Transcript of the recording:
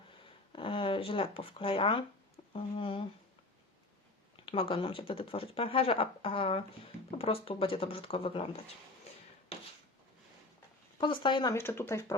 źle powkleja. Mogą nam się wtedy tworzyć pęcherze, a po prostu będzie to brzydko wyglądać. Pozostaje nam jeszcze tutaj.